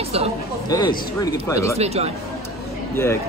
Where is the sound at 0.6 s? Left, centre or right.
Centre.